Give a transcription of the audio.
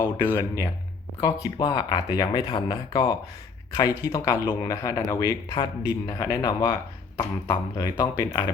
เดินเนี่ย ก็คิดว่าอาจจะยังไม่ทันนะ ก็ใครที่ต้องการลงนะฮะดัน Awake ธาตุดินนะฮะแนะนำว่าต่ำๆเลยต้องเป็น